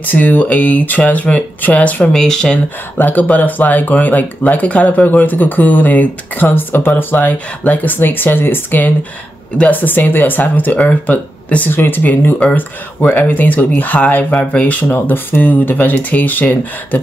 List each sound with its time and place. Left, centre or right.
0.0 s speech: left
2.1 s speech: centre
3.0 s speech: left
11.7 s speech: left
14.9 s speech: left